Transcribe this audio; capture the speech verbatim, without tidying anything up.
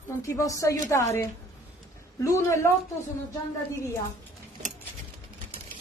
Non ti posso aiutare. L'uno e l'otto sono già andati via.